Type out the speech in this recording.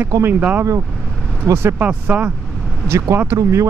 Recomendável você passar de 4.000